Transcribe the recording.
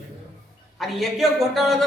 आणि एक एक घोटाळा जर.